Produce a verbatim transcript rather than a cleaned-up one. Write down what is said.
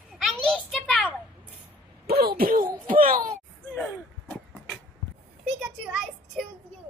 Unleash the power! Boom, boom, boom. Pikachu, I choose you.